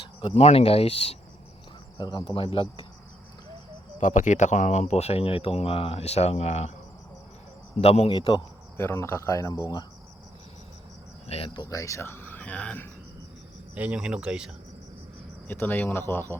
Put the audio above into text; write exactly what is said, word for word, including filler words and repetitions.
Good morning, guys. Welcome to my vlog. Papakita ko naman po sa inyo itong ah, isang ah, damong ito pero nakakain ng bunga. Ayan po, guys. Oh. Ayan. Ayan yung hinog, guys. Oh. Ito na yung nakuha ko.